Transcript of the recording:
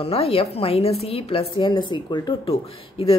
F minus E plus N is equal to 2. இது.